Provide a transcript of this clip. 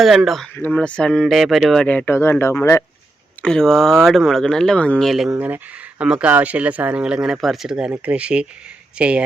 അത് കണ്ടോ, നമ്മളെ സൺഡേ പരിപാടി കേട്ടോ. അത് കണ്ടോ, നമ്മളെ ഒരുപാട് മുളക്, നല്ല ഭംഗിയല്ലേ ഇങ്ങനെ നമുക്ക് ആവശ്യമുള്ള സാധനങ്ങൾ ഇങ്ങനെ പറിച്ചെടുക്കാൻ, കൃഷി ചെയ്യാൻ.